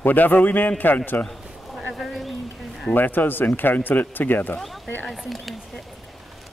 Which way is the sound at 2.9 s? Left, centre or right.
Left.